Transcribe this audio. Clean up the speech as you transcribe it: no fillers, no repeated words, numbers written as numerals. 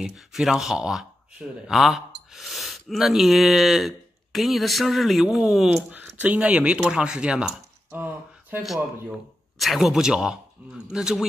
非常好啊。是的。啊，那你给你的生日礼物，这应该也没多长时间吧？啊，才过不久。才过不久。嗯。那这为。